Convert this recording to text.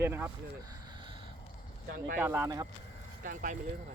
นะครับ กลางไป ในการลานนะครับ กลางไปมันเลือกเท่าไหร่